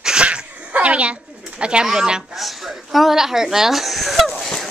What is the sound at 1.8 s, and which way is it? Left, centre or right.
Speech, centre.